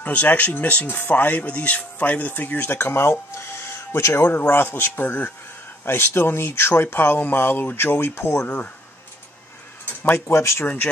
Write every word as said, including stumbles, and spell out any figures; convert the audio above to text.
I was actually missing five of these five of the figures that come out, which I ordered Roethlisberger. I still need Troy Polamalu, Joey Porter, Mike Webster, and Jack.